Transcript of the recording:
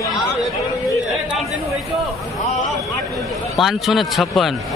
556.